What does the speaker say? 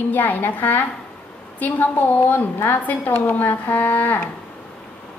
มพ์ใหญ่นะคะ จิ้มข้างบนลากเส้นตรงลงมาค่ะ